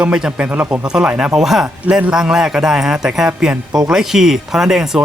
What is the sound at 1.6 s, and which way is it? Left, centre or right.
A man's voice, right.